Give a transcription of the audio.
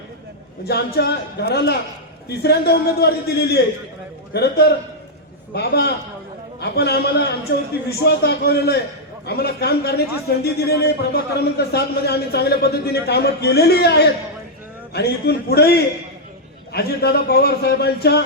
म्हणजे आमच्या घराला तिसऱ्यांदा उमेदवारी दिलेली आहे. खर तर बाबा, आपण आम्हाला आमच्यावरती विश्वास दाखवलेला आहे, आम्हाला काम करण्याची संधी दिलेली आहे. प्रभाग क्रमांक 7 मध्ये आम्ही चांगल्या पद्धतीने कामं केलेली आहेत आणि इथून पुढेही अजितदादा पवार साहेबांच्या.